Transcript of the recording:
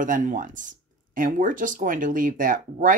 Than once. And we're just going to leave that right.